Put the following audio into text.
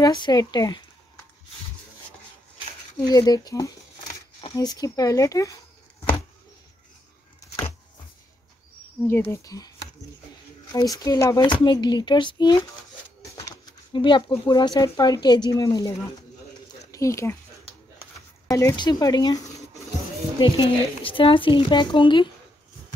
पूरा सेट है। ये देखें इसकी पैलेट है, ये देखें। और इसके अलावा इसमें ग्लिटर्स भी हैं, ये भी आपको पूरा सेट पर केजी में मिलेगा। ठीक है, पैलेट्स ही पड़ी हैं, देखें ये इस तरह सील पैक होंगी।